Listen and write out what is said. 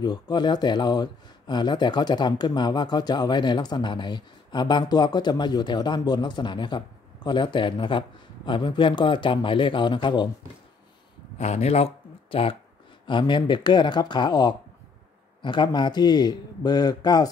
อยู่ก็แล้วแต่เราแล้วแต่เขาจะทำขึ้นมาว่าเขาจะเอาไว้ในลักษณะไหนบางตัวก็จะมาอยู่แถวด้านบนลักษณะนี้ครับก็แล้วแต่นะครับเพื่อนๆก็จำหมายเลขเอานะครับผม นี่เราจาก main breaker นะครับขาออก นะครับมาที่เบอร์